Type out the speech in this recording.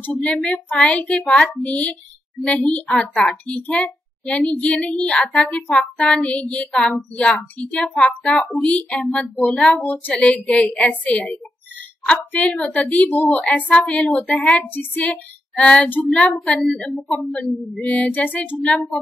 जुमले में फाइल के बाद ने नहीं आता, ठीक है, यानी ये नहीं आता कि फाख्ता ने ये काम किया, ठीक है, फाख्ता उड़ी अहमद बोला वो चले गए, ऐसे आएगा। अब फेल मुतअद्दी वो ऐसा फेल होता है जिसे जुमला मुकम्मल, जैसे जुमला।